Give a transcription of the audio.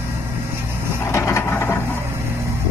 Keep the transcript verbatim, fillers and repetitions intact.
(no speech)